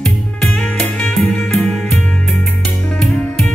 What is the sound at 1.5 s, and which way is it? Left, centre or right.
Music, centre.